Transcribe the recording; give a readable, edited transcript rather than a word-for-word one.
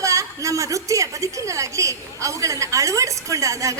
ನಮ್ಮ ವೃತ್ತಿಯ ಬದುಕಿನಲ್ಲಾಗ್ಲಿ ಅವುಗಳನ್ನು ಅಳವಡಿಸ್ಕೊಂಡಾದಾಗ.